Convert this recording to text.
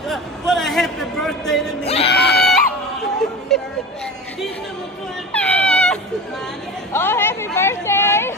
What a happy birthday to me. December 24th. Oh, happy birthday.